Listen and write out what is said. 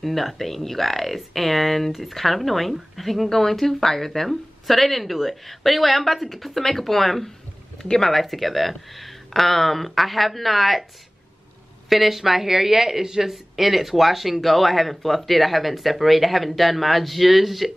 Nothing, you guys. And it's kind of annoying. I think I'm going to fire them. So they didn't do it. But anyway, I'm about to put some makeup on, get my life together. I have not finished my hair yet. It's just in its wash and go. I haven't fluffed it. I haven't separated. I haven't done my zhuzh.